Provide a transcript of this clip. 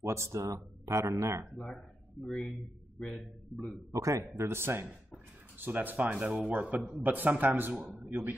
What's the pattern there? Black, green, red, blue. Okay, they're the same. So that's fine, that will work. But sometimes you'll be